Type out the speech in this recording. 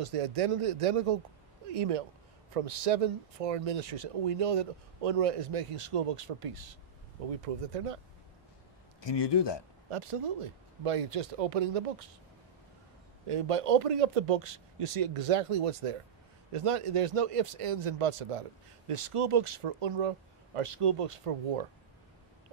The identical email from 7 foreign ministries. We know that UNRWA is making school books for peace. Well, we prove that they're not. Can you do that? Absolutely. By just opening the books. And by opening up the books, you see exactly what's there. There's no ifs, ands, and buts about it. The school books for UNRWA are school books for war.